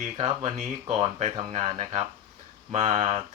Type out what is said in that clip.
ดีครับวันนี้ก่อนไปทำงานนะครับ มา